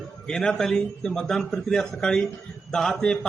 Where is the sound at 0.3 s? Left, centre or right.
Centre.